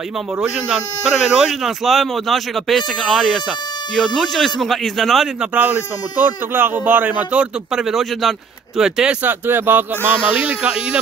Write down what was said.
Imamo rođendan, prvi rođendan slavimo od našega peseka Arijesa i odlučili smo ga iznenaditi, napravili smo mu tortu, gledaj kako Bara ima tortu, prvi rođendan, tu je Tesa, tu je baka, mama Lilika i idemo.